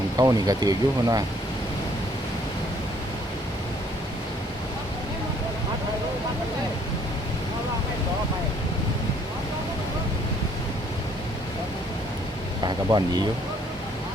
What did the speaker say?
เก่านี่ก็ถืออยู่เพิ่นว่า ปลากระบอนดีอยู่